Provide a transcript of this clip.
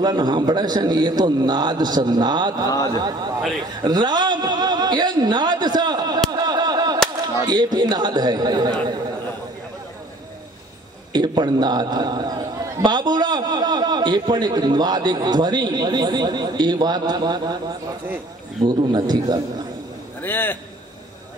સાંભળે છે ને એ તો નાદ છે, નાદ. રામ એ નાદ છે, એ भी નાદ હૈ, એ પણ નાદ. બાબુરામ એ પણ એક નાદ, એક ધ્વનિ. એ વાત ગુરુ નથી કરતા.